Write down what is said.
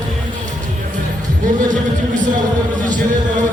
Buradaki bütün misafirlerimizi içeriye davet.